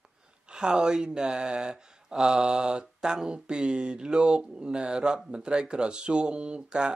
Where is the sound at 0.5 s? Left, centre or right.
Right.